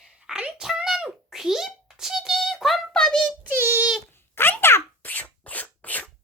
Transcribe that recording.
엄청난 귀치기 권법이 있지. 간다.